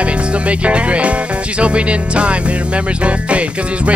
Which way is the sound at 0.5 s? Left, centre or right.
Right.